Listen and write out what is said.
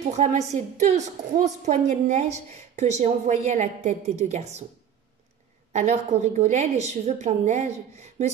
Pour ramasser deux grosses poignées de neige que j'ai envoyées à la tête des deux garçons. Alors qu'on rigolait, les cheveux pleins de neige, M.